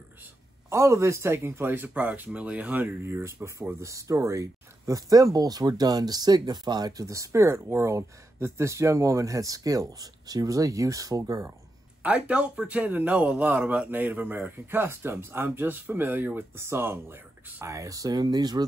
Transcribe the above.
All of this taking place approximately 100 years before the story. The thimbles were done to signify to the spirit world that this young woman had skills. She was a useful girl. I don't pretend to know a lot about Native American customs. I'm just familiar with the song lyrics. I assume these were